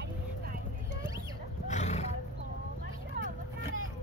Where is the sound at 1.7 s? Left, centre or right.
Left.